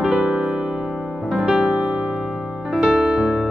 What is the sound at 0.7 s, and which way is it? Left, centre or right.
Music, centre.